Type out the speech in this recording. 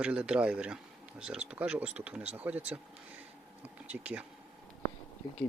Драйвери. Ось зараз покажу, ось тут вони знаходяться. Тільки.